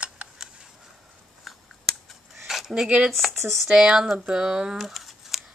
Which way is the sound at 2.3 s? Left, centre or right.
Centre.